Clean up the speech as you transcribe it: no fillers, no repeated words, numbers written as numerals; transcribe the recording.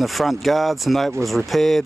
The front guards, and that was repaired.